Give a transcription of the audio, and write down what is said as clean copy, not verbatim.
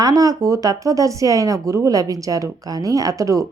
నానాకు తత్వదర్శి అయిన గురువు లభించారు. కానీ అతడు